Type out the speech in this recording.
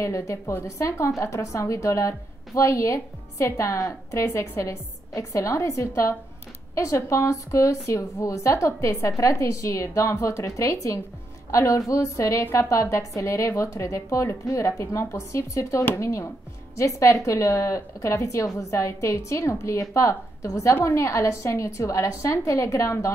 Le dépôt de 50 à 308 dollars. Voyez, c'est un très excellent résultat. Et je pense que si vous adoptez cette stratégie dans votre trading, alors vous serez capable d'accélérer votre dépôt le plus rapidement possible, surtout le minimum. J'espère que la vidéo vous a été utile. N'oubliez pas de vous abonner à la chaîne YouTube, à la chaîne Telegram. Dans